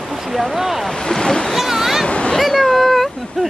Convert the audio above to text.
Hello.